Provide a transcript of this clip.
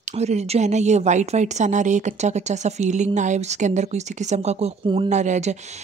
और जो है ना ये वाइट वाइट सा ना रहे, कच्चा कच्चा सा फीलिंग ना आए, उसके अंदर किसी किस्म का कोई खून ना रह जाए।